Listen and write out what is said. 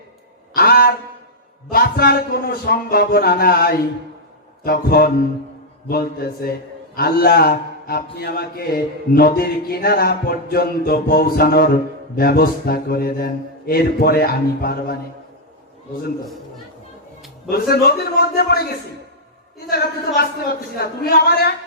আর বাঁচার কোনো সম্ভাবনা নাই, তখন বলতেছে, আল্লাহ আপনি আমাকে নদীর কিনারা পর্যন্ত পৌঁছানোর ব্যবস্থা করে দেন, এরপরে আমি পারবানে। বুঝলেন তো? বলছে নদীর মধ্যে পড়ে গেছি, এই জায়গাতে তো বাঁচতে পারতেছি না, তুমি আমারে।